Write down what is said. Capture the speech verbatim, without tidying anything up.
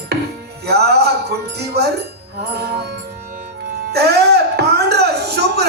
त्या खुंटीवर ते पांढर शुभ्र.